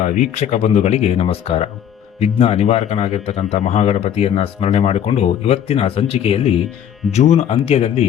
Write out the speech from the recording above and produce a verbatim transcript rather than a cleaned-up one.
ವೀಕ್ಷಕ ಬಂಧುಗಳಿಗೆ ನಮಸ್ಕಾರ. ವಿಘ್ನ ನಿವಾರಕನಾಗಿರ್ತಕ್ಕಂಥ ಮಹಾಗಣಪತಿಯನ್ನ ಸ್ಮರಣೆ ಮಾಡಿಕೊಂಡು ಇವತ್ತಿನ ಸಂಚಿಕೆಯಲ್ಲಿ ಜೂನ್ ಅಂತ್ಯದಲ್ಲಿ.